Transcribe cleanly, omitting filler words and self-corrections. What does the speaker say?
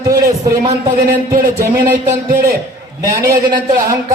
ಅಂತೇಳಿ, ಶ್ರೀಮಂತ ಅದಿನಿ ಅಂತೇಳಿ, ಜಮೀನ್ ಐತೆ ಅಂತೇಳಿ, ಜ್ಞಾನಿ ಅದಿನಿ ಅಂತೇಳಿ ಅಹಂಕಾರ.